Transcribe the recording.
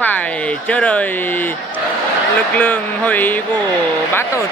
Phải chờ đợi lực lượng hội ý của bát tổ.